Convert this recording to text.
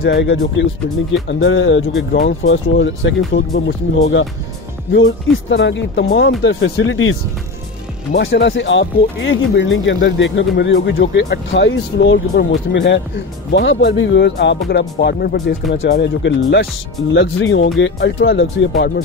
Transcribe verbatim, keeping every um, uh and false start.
जाएगा, जो कि उस बिल्डिंग के अंदर, जो कि ग्राउंड फर्स्ट और सेकंड फ्लोर के ऊपर मुश्तमिल होगा। वो इस तरह की तमाम तर फैसिलिटीज़ माशाल्लाह से आपको एक ही बिल्डिंग के अंदर देखने को मिल रही होगी, जो कि अट्ठाईस फ्लोर के ऊपर मुश्तमिल है। वहाँ पर भी व्यूअर्स, आप अगर आप अपार्टमेंट परचेज करना चाह रहे हैं जो कि लश लग्जरी होंगे, ultra luxury apartment.